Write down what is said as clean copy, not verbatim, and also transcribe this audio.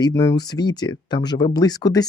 Рідною у світі, там живе близько.